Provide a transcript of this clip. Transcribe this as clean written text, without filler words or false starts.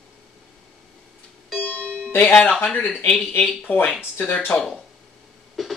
They add 188 points to their total.